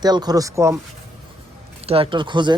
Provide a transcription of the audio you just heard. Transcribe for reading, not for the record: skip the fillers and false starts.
তেল খরচ কম ট্র্যাক্টর খোঁজেন।